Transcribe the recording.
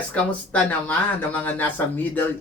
Kamusta naman ang mga nasa Middle